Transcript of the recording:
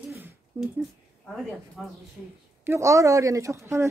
Hı. Yok, ağır ağır yani çok hemen.